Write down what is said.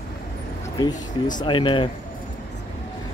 Sprich, die ist eine